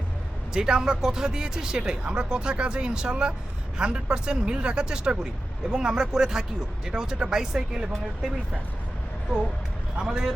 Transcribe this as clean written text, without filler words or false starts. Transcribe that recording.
যেটা আমরা কথা দিয়েছি সেটাই আমরা কথা কাজে ইনশাল্লাহ 100% মিল রাখার চেষ্টা করি এবং আমরা করে থাকিও। যেটা হচ্ছে একটা বাইসাইকেল এবং একটা টেবিল ফ্যান। তো আমাদের।